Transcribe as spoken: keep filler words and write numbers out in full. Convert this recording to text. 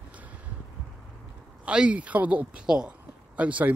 I have a little plot outside.